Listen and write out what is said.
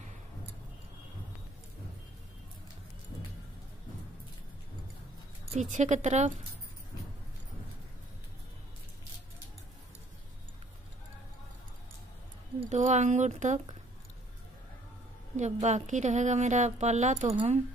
पीछे की तरफ 2 आंगुर तक जब बाकी रहेगा मेरा पल्ला तो हम।